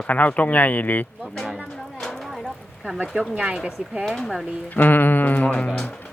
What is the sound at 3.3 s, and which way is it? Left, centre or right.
Speech, right.